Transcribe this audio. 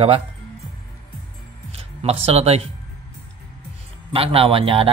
Các bác Maserati, bác nào mà nhà.